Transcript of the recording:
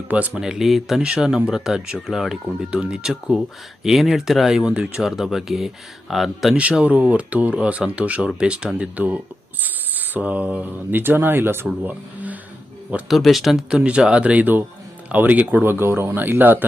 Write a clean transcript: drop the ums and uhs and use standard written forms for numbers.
Boss ಮನೆಯಲ್ಲಿ ತನಿಷಾ ನಮ್ರತಾ ಜಗಳ ಆಡಿಕೊಂಡಿದ್ದು ನಿಜಕ್ಕೂ ಏನು ಹೇಳ್ತೀರಾ ಈ ಒಂದು ವಿಚಾರದ ಬಗ್ಗೆ? ತನಿಷಾ ಅವರು ವರ್ತೂರ್ ಸಂತೋಷ್ ಅವರು ಬೆಸ್ಟ್ ಅಂದಿದ್ದು ನಿಜನಾ ಇಲ್ಲ ಸುಳ್ಳುವ? ವರ್ತೂರ್ ಬೆಸ್ಟ್ ಅಂದಿದ್ದು ನಿಜ, ಆದರೆ ಇದು ಅವರಿಗೆ ಕೊಡುವ ಗೌರವನ ಇಲ್ಲ?